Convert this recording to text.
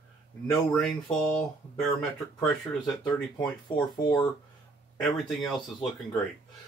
No rainfall. Barometric pressure is at 30.44. Everything else is looking great.